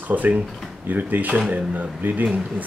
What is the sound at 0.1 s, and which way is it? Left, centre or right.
Speech, right.